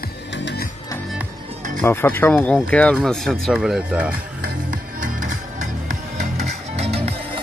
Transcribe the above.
Ma facciamo con calma e senza fretta.